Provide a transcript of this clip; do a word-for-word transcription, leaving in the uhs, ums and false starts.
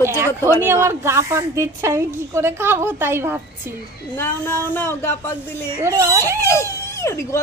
এখনই আমার গা পাক দিচ্ছে, আমি কি করে খাবো তাই ভাবছি। নাও নাও নাও, গা পাক দিলে। ওরে।